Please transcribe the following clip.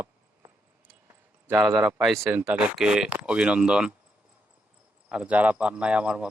যারা যারা পাইছেন তাদেরকে অভিনন্দন, আর যারা পান নাই আমার মতো।